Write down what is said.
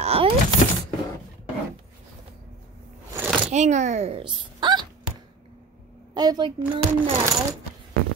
Hangers. Ah! I have like none now.